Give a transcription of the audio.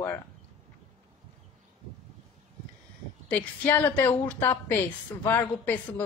Tek Fjalët e Urta 5, vargu 15.